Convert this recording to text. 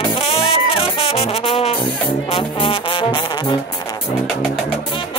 (no speech)